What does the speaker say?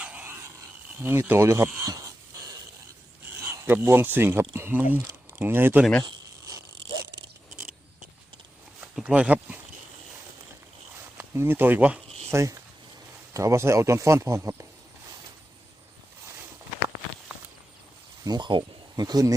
ยังมีโตอยู่ครับ กับบ่วงสิ่งครับ ไม่ของใหญ่ตัวนี้ไหม เรียบร้อยครับ มันมีตัวอีกวะ ใส่ กะว่าใส่เอาจอนฟ้อนพร้อมครับ หนูเขามันขึ้นนี้